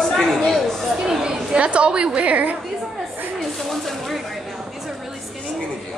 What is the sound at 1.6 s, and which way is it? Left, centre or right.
Speech, right.